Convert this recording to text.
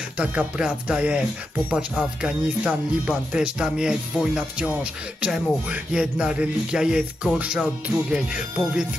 Taka prawda jest. Popatrz Afganistan, Liban, też tam jest wojna wciąż. Czemu jedna religia jest gorsza od drugiej? Powiedz.